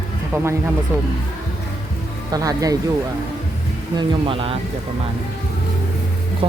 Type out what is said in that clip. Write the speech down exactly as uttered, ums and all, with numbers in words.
จะประมาณนี้ท่านผู้ชม ตลาดใหญ่อยู่อ่า เมืองยมราชจะประมาณนี้ ของ